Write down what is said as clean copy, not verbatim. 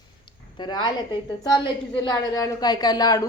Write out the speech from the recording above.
तर आल्या तर इथं चाललंय तिचे लाडू लाडू, काय काय लाडू.